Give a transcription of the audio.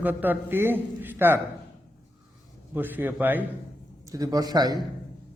কত? টি স্টার। বসিয়ে পাই, যদি বসাই।